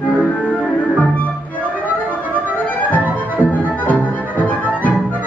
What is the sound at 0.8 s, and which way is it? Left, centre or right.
Music, left.